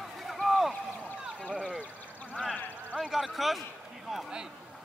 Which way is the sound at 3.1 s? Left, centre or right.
Centre.